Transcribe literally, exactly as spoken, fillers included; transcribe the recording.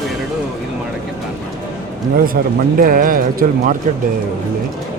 ಎರಡು ಇದು ಮಾಡೋಕ್ಕೆ ಪ್ಲಾನ್ ಮಾಡ್ತೀವಿ. ಹಂಗಾದ್ರೆ sir, Monday actually market day ಇಲ್ಲಿ.